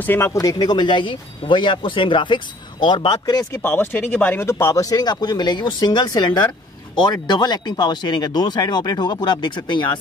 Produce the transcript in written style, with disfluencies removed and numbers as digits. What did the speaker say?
Same आपको देखने को मिल जाएगी, वही आपको सेम ग्राफिक्स। और बात करें इसकी पावर स्टीयरिंग के बारे में, तो पावर स्टीयरिंग आपको जो मिलेगी वो सिंगल सिलेंडर और double acting power steering है, दोनों साइड में ऑपरेट होगा पूरा, आप देख सकते हैं यहाँ।